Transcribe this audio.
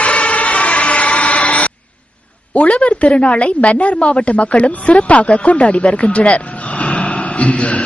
உழவர் திருநாளை மன்னார் மாவட்ட மக்களும் சிறப்பாக கொண்டாடி வருகின்றனர்.